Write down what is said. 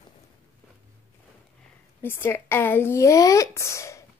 Mr. Elliot?